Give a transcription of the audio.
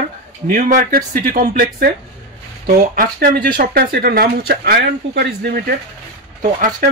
New market city কমপ্লেক্সে। তো আজকে আমি যে শপটা আছে এটার নাম হচ্ছে আয়ান কুকারিজ লিমিটেড। তো আজকে।